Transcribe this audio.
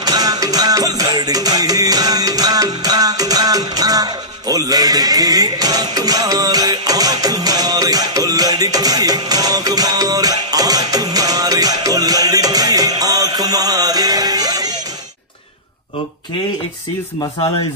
Okay, it seems masala is